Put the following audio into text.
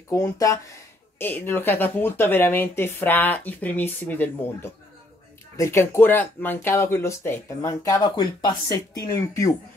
Conta e lo catapulta veramente fra i primissimi del mondo, perché ancora mancava quello step, mancava quel passettino in più.